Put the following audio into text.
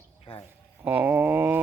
ใช่ อ๋อ